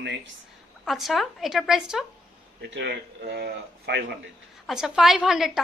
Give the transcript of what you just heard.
আচ্ছা, এটার প্রাইসটা? এটা 500। আচ্ছা, 500।